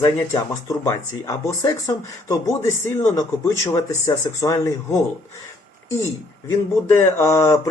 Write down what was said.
Заняття мастурбації або сексом, то буде сильно накопичуватися сексуальний голод. І він буде.